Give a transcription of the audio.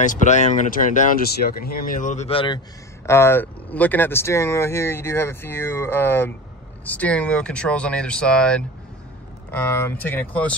Nice, but I am going to turn it down just so y'all can hear me a little bit better. Looking at the steering wheel here, you do have a few steering wheel controls on either side. Taking a closer